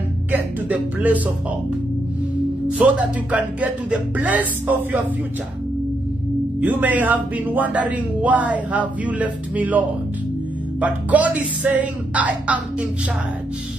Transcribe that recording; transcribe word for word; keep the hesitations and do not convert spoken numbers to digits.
Get to the place of hope, so that you can get to the place of your future. You may have been wondering, why have you left me, Lord? But God is saying, I am in charge.